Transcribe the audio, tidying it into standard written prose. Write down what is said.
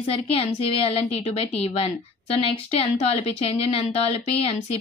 సరికి MCV ln T2 by T1. So next enthalpy, change in enthalpy MC.